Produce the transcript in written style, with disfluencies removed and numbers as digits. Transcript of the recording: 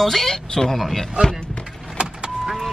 what I'm saying? So hold on, yeah. Okay.